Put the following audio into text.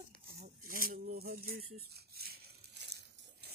One of the little hug juices.